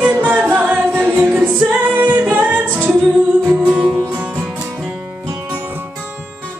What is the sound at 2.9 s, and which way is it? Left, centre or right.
Music, centre.